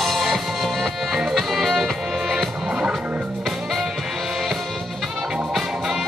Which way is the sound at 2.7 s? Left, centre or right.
Centre.